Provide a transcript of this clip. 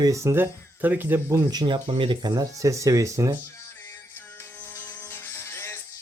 Seviyesinde tabii ki de bunun için yapmam gerekenler ses seviyesini.